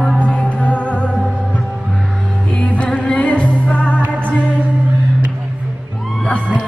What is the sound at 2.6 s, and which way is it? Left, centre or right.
Music, left.